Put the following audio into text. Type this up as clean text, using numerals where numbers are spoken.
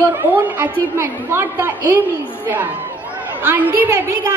Your own achievement, what the aim is, and give a big.